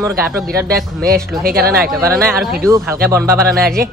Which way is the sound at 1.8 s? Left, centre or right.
Centre.